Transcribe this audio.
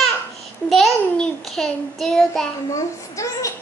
Then you can do that.